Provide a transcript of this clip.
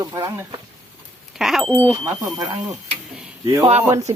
พิ่มพลังเนี่ย ขาอู มาเพิ่มพลังดูเดี๋ยว พอเพิ่นสิ